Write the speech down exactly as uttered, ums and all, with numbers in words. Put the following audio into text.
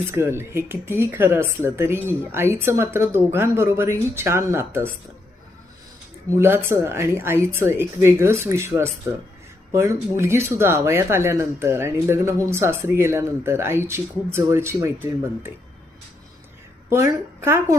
Girl हे कितीही खरं असलं तरीही आईचं मात्र दोघांबरोबरही छान नातं असतं. मुलाचं आणि आईचं एक वेगळंच विश्व असतं. पण मुलगीसुद्धा वयात आल्यानंतर आणि लग्न होऊन सासरी गेल्यानंतर आईची खूप जवळची मैत्रीण बनते. पण का कोण?